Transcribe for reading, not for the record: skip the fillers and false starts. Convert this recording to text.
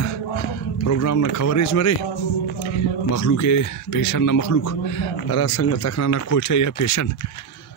پروگرام نا کوریج مرے، مخلوق ءِ، پیشن نا مخلوق، ہرا سنگت آک ننا کوئٹہ یا پیشن۔